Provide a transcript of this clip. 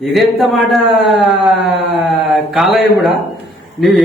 ఇదెంత మాట కాలయముడా? నీవు.